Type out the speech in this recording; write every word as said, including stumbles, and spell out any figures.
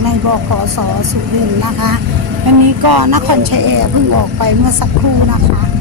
ในบขสสุรินทร์นะคะวันนี้ก็นครชัยแอร์เพิ่งออกไปเมื่อสักครู่นะคะ